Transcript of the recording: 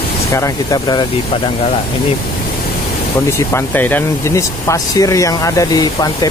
Sekarang kita berada di Padanggalak. Ini kondisi pantai dan jenis pasir yang ada di pantai